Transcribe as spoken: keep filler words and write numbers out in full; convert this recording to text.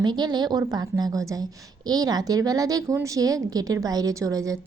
গেলে ওর পাখনা গজায়। এই রাতের বেলা দেখুন সে গেটের বাইরে চলে যাচ্ছে।